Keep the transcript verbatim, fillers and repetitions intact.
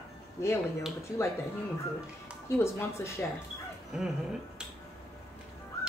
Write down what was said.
Yeah, Leo, but you like that human food. He was once a chef. Mm-hmm.